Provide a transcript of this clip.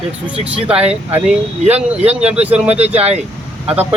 एक सुशिक्षित आहे आणि यंग यंग जनरेशनमध्ये जे आहे आता.